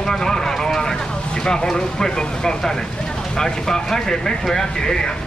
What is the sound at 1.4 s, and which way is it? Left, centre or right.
Speech, centre.